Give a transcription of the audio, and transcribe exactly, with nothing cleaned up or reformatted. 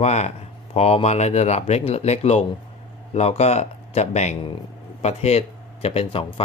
ว่าพอมาระดับเล็กเล็กลง เราก็จะแบ่งประเทศจะเป็นสองฝั่ง